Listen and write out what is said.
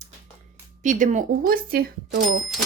Підемо у гості, то.